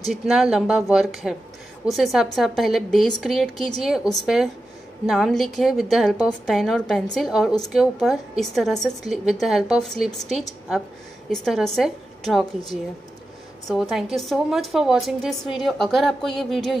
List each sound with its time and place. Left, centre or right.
0.1 s a woman's voice: centre